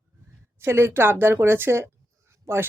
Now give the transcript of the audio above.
ছেলে একটু আবদার করেছে, পয়সা।